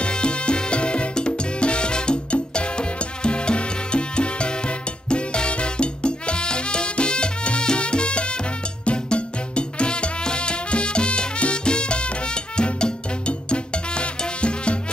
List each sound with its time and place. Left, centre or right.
0.0 s salsa music: left
8.8 s music: left